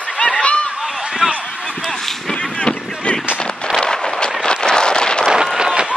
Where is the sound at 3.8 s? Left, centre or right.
Left.